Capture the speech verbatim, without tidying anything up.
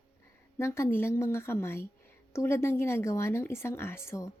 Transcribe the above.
ng kanilang mga kamay tulad ng ginagawa ng isang aso.